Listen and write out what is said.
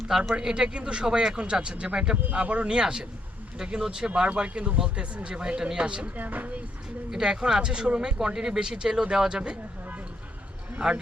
তারপর এটা কিন্তু সবাই এখন চাচ্ছেন যে ভাই এটা আবারও নিয়ে আসেন। এটা কিন্তু হচ্ছে বারবার কিন্তু বলতেছেন যে ভাই এটা নিয়ে আসেন। এটা এখন আছে শোরুমে, কোয়ান্টিটি বেশি চাইলেও দেওয়া যাবে। আর